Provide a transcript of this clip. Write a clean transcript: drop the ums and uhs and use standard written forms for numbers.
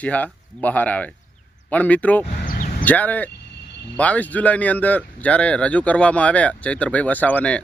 સિંહા બહાર આવે. પણ મિત્રો, જ્યારે 22 જુલાઈની અંદર જ્યારે રજૂ કરવામાં આવ્યા ચૈતરભાઈ વસાવાને.